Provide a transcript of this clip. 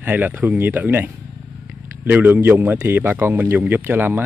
Hay là thương nhĩ tử này. Liều lượng dùng thì bà con mình dùng giúp cho Lâm.